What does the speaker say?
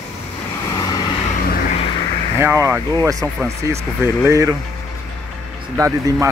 Real Alagoas, São Francisco, Veleiro, cidade de